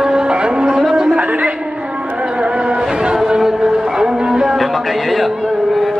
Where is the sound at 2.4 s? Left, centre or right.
Right.